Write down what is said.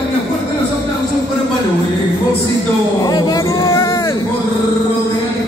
Fuerte los aplausos para Manuel Expósito. ¡Manuel!